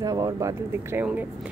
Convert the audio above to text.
हवा और बादल दिख रहे होंगे।